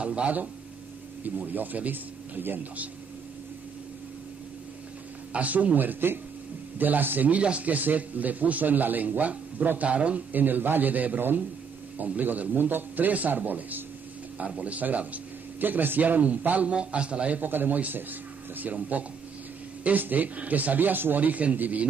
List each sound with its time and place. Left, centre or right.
0.0 s a man's voice: right
5.3 s a man's voice: right
14.4 s a man's voice: right
15.6 s a man's voice: right
17.4 s a man's voice: right